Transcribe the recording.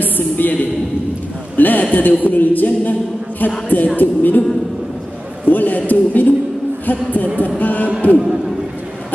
Biyadihi la tadkhulul jannah hatta tu'minu wa la tu'minu hatta tahabbu.